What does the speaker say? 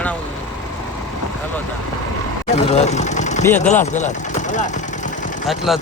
જણાવું. હાલો. બે glass glass આટલા.